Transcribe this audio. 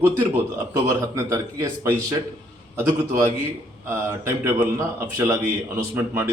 ಗೊತ್ತಿರ್ಬೋದು, ಅಕ್ಟೋಬರ್ 10ನೇ ತಾರೀಕಿಗೆ Spice jet ಅಧಿಕೃತವಾಗಿ ಟೈಮ್ ಟೇಬಲ್ನ ಅಫಿಷಿಯಲ್ ಆಗಿ ಅನೌನ್ಸ್ಮೆಂಟ್ ಮಾಡಿ.